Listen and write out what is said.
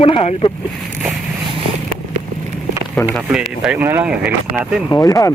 Mo na. Kung naka-play, tayo mo na lang, release natin. Oh, yan.